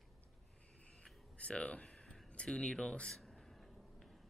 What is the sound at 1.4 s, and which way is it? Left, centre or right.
Speech, left.